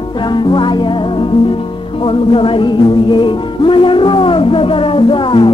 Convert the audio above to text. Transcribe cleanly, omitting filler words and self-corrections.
Трамвая. Он говорил ей: моя роза дорогая.